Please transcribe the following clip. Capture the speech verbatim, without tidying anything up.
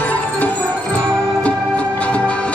(no speech)